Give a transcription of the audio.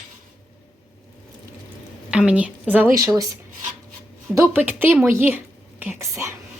А мені залишилось допекти мої кекси.